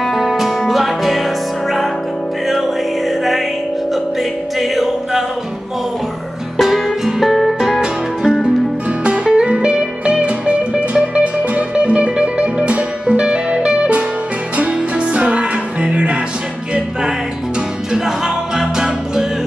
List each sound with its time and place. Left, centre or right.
0.0 s music: centre
3.9 s music: centre
6.5 s music: centre
7.8 s music: centre
17.9 s music: centre